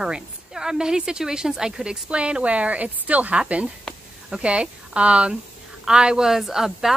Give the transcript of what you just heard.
There are many situations I could explain where it still happened, okay? I was about